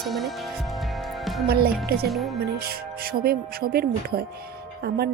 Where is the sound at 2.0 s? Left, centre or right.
Centre.